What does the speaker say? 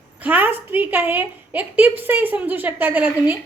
खास ट्रिक आहे, एक टिप्सही समजू शकता त्याला तुम्ही.